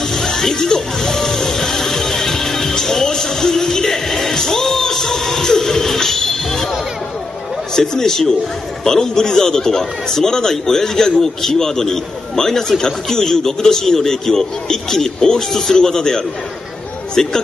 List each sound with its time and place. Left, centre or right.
0.0 s music: centre
7.7 s a man's voice: centre